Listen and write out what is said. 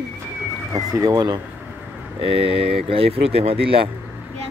Así que bueno, que la disfrutes, Matilda.